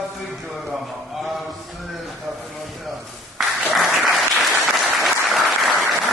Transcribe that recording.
3 кілограма, а з.